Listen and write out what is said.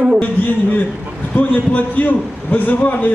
Деньги, кто не платил, вызывали.